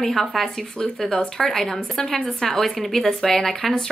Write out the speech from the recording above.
How fast you flew through those Tarte items. Sometimes it's not always going to be this way, and I kind of